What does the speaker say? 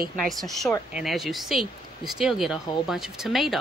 Nice and short, and as you see, you still get a whole bunch of tomato.